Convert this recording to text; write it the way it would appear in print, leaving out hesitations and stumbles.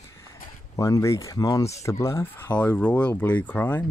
One big monster bluff, high royal blue crime.